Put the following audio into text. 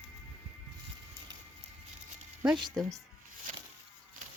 Бачите ось?